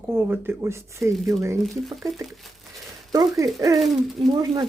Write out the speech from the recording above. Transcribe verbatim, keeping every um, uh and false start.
Розпаковувати ось цей біленький пакетик. Трохи е, можна.